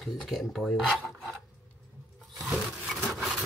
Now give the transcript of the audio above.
Because it's getting boiled. So.